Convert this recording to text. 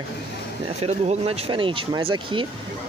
Né? A Feira do Rolo não é diferente, mas aqui